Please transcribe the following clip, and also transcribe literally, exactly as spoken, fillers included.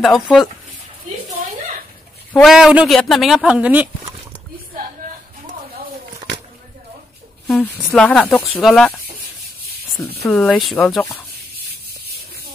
Da full. We uno ki atna menga panggni. Hmm, selah nak tok sugala. Play sugal jok.